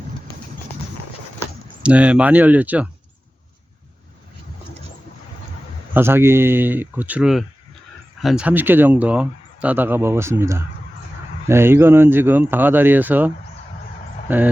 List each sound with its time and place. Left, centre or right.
1.8 s speech: centre
5.9 s speech: centre